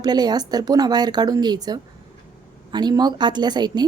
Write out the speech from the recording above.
आपल्याला हे अस्तर पुन्हा बाहेर काढून घ्यायचं आणि मग आतल्या साईडने.